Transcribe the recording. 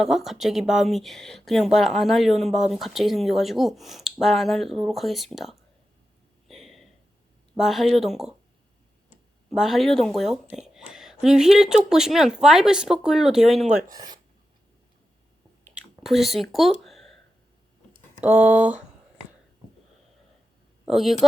갑자기 마음이 그냥 말 안 하려는 마음이 갑자기 생겨가지고 말 안 하도록 하겠습니다. 말하려던 거요. 네. 그리고 휠 쪽 보시면 5 스포크 휠로 되어 있는 걸 보실 수 있고, 여기가.